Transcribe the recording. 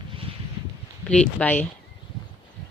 ผลิใบ